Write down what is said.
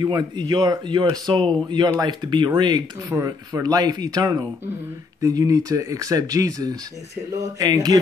You want your soul, your life to be rigged for life eternal, then you need to accept Jesus and give.